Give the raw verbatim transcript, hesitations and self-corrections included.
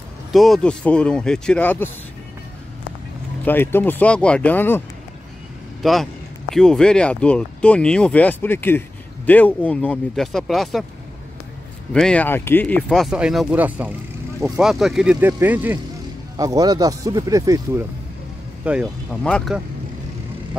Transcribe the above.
Todos foram retirados. Tá, e estamos só aguardando, tá, que o vereador Toninho Véspoli, que deu o nome dessa praça, venha aqui e faça a inauguração. O fato é que ele depende agora da subprefeitura. Tá aí, ó, a marca.